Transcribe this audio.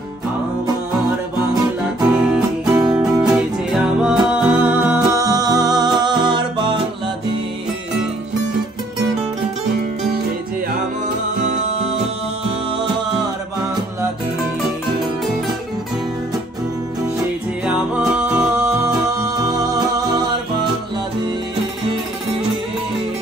আমার বাংলাদেশ, সে যে আমার বাংলাদেশ, সে যে আমার বাংলাদেশ, সে যে আমার বাংলাদেশ।